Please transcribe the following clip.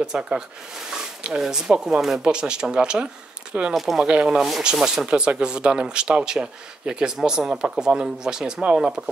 Plecakach. Z boku mamy boczne ściągacze, które no, pomagają nam utrzymać ten plecak w danym kształcie. Jak jest mocno napakowany lub właśnie jest mało napakowany.